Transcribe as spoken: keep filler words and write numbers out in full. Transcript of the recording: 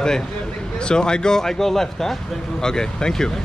So I go I go left, huh? Okay, thank you.